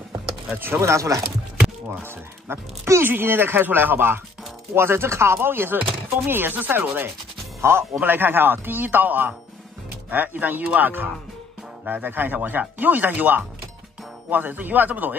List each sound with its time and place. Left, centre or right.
0.7 s speech: right
2.0 s speech: right